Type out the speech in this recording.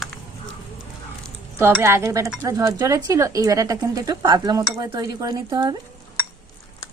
তবে আগের ব্যাটারটা ঝরঝরে ছিল, এই ব্যাটারটা কিন্তু একটু পাতলা মতো করে তৈরি করে নিতে হবে।